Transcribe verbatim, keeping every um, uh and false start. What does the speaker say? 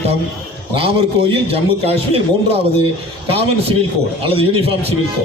ராமர் கோயில், ஜம்மு காஷ்மீர், மூன்றாவது common civil code அல்லது uniform civil code.